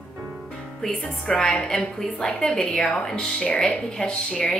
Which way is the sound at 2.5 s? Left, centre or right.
Centre.